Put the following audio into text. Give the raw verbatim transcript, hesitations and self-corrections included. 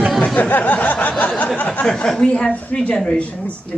We have three generations.